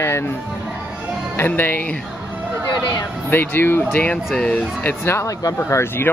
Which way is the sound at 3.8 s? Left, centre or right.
Left.